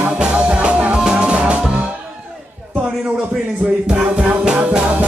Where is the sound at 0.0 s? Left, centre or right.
Centre.